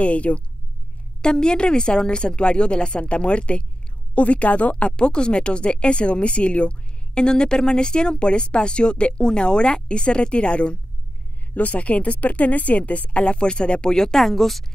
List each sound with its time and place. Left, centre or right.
0.0 s speech: left
1.2 s speech: left; by 14.6 s centre